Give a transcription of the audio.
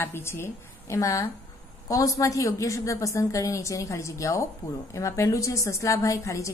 આપી છે. એમાં કૌંસમાંથી યોગ્ય શબ્દ પસંદ કરી નીચેની ખાલી જગ્યાઓ પૂરો. એમાં પહેલું છે સસલાભાઈ ખાલી.